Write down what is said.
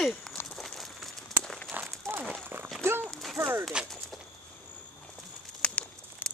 Don't hurt it.